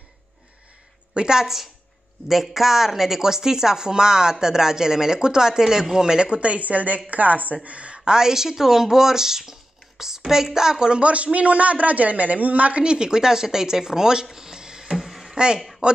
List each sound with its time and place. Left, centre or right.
1.1 s a woman's voice: right
1.4 s speech: centre
6.1 s speech: right
6.4 s a woman's voice: right
7.6 s speech: right
8.0 s speech: right
11.0 s a woman's voice: right
12.8 s speech: right
14.3 s music: centre
15.0 s a sound: centre
15.3 s speech: right